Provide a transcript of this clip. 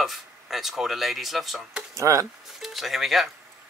And it's called A Lady's Love Song. All right. So here we go.